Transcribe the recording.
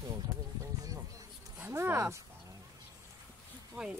Sag mal. Moin.